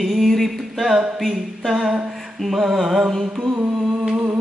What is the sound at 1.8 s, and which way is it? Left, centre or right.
Mantra, right.